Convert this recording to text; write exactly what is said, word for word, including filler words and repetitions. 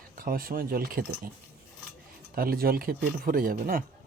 খাওয়ার সময় জল খেতে নেই, তাহলে জল খেয়ে পেট ভরে যাবে না।